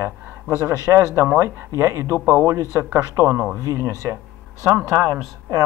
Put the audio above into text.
Возвращаясь домой, я иду по улице к Каштону в Вильнюсе. Sometimes.